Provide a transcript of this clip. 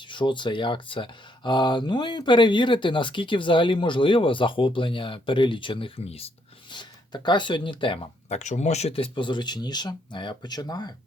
Що це, як це. Ну і перевірити, наскільки взагалі можливо захоплення перелічених міст. Така сьогодні тема. Так що вмощуйтесь позручніше, а я починаю.